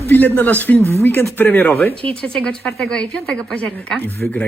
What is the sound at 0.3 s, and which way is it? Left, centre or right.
Speech, left.